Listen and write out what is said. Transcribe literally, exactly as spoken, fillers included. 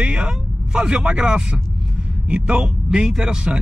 Venha fazer uma graça. Então, bem interessante.